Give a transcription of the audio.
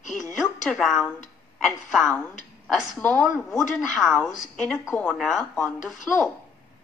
He looked around and found a small wooden house in a corner on the floor.